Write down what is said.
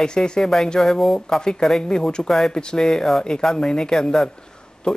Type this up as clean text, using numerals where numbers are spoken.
ICICI bank जो है वो काफ़ी करेक्ट भी हो चुका है पिछले एक आध महीने के अंदर, तो।